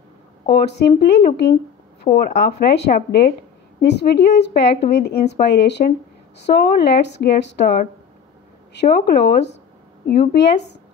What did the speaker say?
or simply looking for a fresh update, this video is packed with inspiration. So let's get started. Show close UPS.